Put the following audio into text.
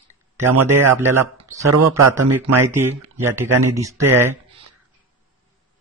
त्यामध्ये आपल्याला सर्व प्राथमिक माहिती या ठिकाणी दिसते आहे.